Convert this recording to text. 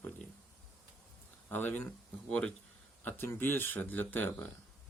Але він говорить, а тим більше для тебе.